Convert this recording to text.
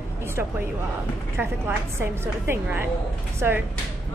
You stop where you are. Traffic lights, same sort of thing, right? So.